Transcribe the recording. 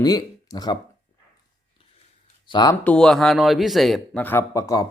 นี้นะครับ 3 ตัวฮานอยพิเศษนะครับ ประกอบ